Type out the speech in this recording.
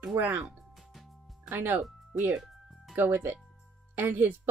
Brown. I know, weird. Go with it. And his